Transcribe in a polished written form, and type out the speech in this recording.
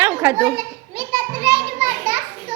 કામ ખાધું? મેં તો ત્રણ વાર.